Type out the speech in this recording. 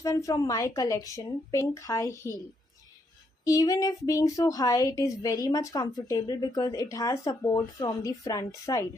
One from my collection, pink high heel. Even if being so high, it is very much comfortable because it has support from the front side.